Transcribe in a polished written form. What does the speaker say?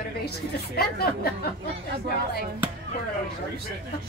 Motivation to send them though. There's no like correlation.